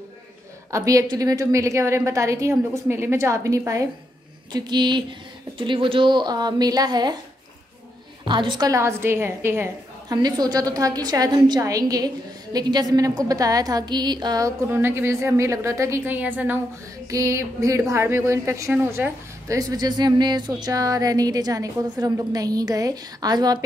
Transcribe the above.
अभी एक्चुअली मैं जो मेले के बारे में बता रही थी, हम लोग उस मेले में जा भी नहीं पाए क्योंकि एक्चुअली वो जो मेला है आज उसका लास्ट डे है। हमने सोचा तो था कि शायद हम जाएंगे, लेकिन जैसे मैंने आपको बताया था कि कोरोना की वजह से हमें लग रहा था कि कहीं ऐसा ना हो कि भीड़ भाड़ में कोई इन्फेक्शन हो जाए, तो इस वजह से हमने सोचा रहने ही दे जाने को, तो फिर हम लोग नहीं गए। आज वहाँ पे।